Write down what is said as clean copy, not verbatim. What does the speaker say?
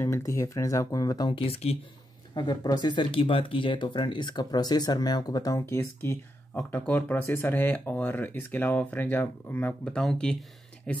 मिलती है। फ्रेंड्स आपको मैं बताऊं कि इसकी अगर प्रोसेसर की बात की जाए तो फ्रेंड इसका प्रोसेसर मैं आपको बताऊं कि इसकी ऑक्टा-कोर प्रोसेसर है। और इसके अलावा फ्रेंड्स मैं आपको बताऊं कि इस